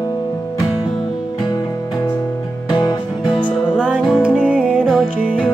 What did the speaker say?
ស្រឡាញ់គ្នាដូចជា។